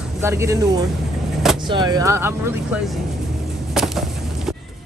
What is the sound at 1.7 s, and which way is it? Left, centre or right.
A man's voice, centre.